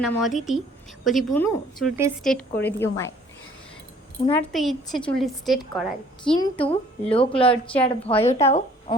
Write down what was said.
নাম অদিতি। বলি, বুনু চুলটা স্ট্রেট করে দিও মায়ের। ওনার তো ইচ্ছে চুল স্ট্রেট করার, কিন্তু লোক লজ্জার ভয়টাও।